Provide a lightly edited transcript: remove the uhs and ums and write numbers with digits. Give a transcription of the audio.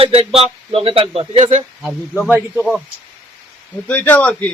দেখবা, লগে থাকবা, ঠিক আছে? আর বিপ্লব ভাই কিছু কও। তো এটাও আর কি।